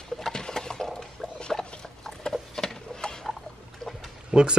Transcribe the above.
Looks